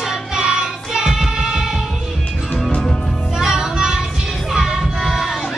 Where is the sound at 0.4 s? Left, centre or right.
Centre.